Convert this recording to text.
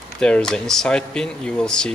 There is an inside pin. You will see